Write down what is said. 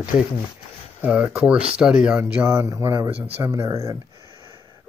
Taking a course study on John when I was in seminary, and